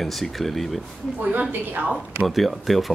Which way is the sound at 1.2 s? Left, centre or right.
Right.